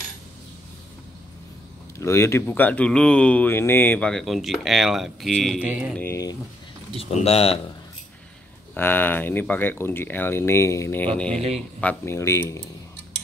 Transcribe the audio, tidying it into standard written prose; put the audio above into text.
Loh ya dibuka dulu, ini pakai kunci L lagi. Ini sebentar. Nah, ini pakai kunci L ini 4 mili.